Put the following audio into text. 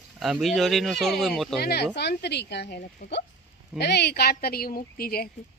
આ બીજોરીનો છોડવો મોટો છે ના ના, હો. સંતરી કાં હે લગભગ હો. હવે એ કાતરિયું મુકતી જાય.